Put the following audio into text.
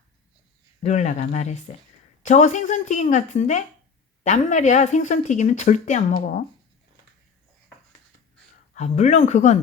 롤라가 말했어요. 저거 생선튀김 같은데? 난 말이야, 생선튀김은 절대 안 먹어. 아, 물론 그건